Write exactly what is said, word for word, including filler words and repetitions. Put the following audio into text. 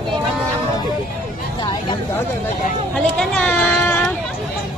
Halika na!